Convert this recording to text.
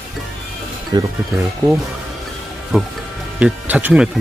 이렇게 되어 있고, 또 이게 자충 매트.